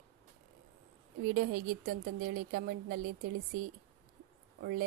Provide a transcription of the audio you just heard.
Video ಹೇಗಿತ್ತು ಅಂತಂದೇಳಿ ಕಮೆಂಟ್ನಲ್ಲಿ ತಿಳಿಸಿ. ಒಳ್ಳೆ.